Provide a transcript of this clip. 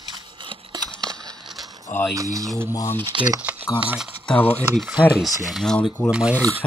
Ai juman kekkare. Täällä on eri värisiä. Nämä oli kuulemma eri.